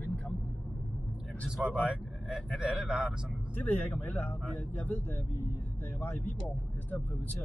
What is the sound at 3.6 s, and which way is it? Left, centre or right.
Speech, left.